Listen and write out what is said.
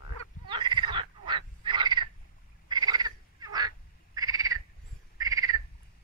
(no speech)